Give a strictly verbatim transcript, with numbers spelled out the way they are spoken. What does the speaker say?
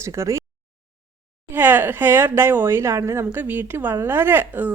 Sticker. Hair dye ഓയിലാണ് നമുക്ക് വീട്ടിൽ വളരെ.